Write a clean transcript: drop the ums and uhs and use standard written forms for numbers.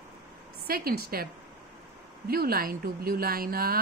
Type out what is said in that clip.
Second step, blue line to blue line.